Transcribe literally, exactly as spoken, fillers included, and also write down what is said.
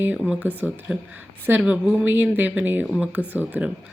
உமக்கு ஸ்தோத்திரம். சர்வ பூமியின் தேவனே, உமக்கு ஸ்தோத்திரம்.